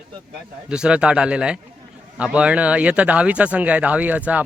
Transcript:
दुसरं ताट आलेलं आहे. आपण इयत्ता 10वीचा संघ आहे, 10वी याचा.